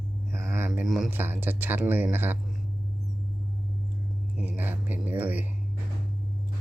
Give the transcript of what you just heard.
เป็นมวลสารชัดๆเลยนะครับ นี่นะครับเห็นไหมเอ่ย